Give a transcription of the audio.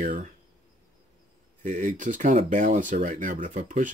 It's just kind of balanced there right now, but if I push